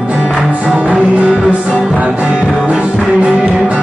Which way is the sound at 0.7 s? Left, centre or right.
Right.